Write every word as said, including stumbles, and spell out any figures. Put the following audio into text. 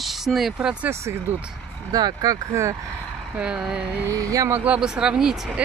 Процессы идут. Да, как э, я могла бы сравнить.